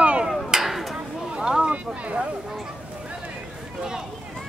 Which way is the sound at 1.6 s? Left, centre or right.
Right.